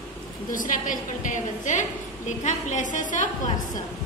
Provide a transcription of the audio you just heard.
दूसरा पेज पलटाए बच्चे, लिखा places of worship.